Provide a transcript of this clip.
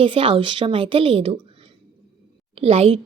చేసే అవసరం అయితే లేదు. లైట్.